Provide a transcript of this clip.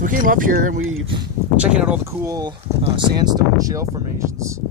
We came up here and we checking out all the cool sandstone and shale formations.